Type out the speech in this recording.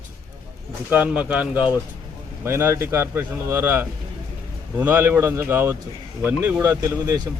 దుకాన్ మకాన్ కావచ్చు, మైనారిటీ కార్పొరేషన్ల ద్వారా రుణాలు ఇవ్వడం కావచ్చు, ఇవన్నీ కూడా తెలుగుదేశం.